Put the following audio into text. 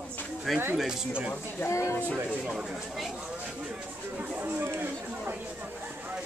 Thank you, ladies and gentlemen, for selecting Oliver.